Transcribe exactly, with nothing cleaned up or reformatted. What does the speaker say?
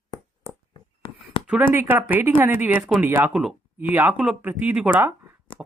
చూడండి, ఇక్కడ పెయింటింగ్ అనేది వేసుకోండి ఈ ఆకులో. ఈ ఆకులో ప్రతిదీ కూడా.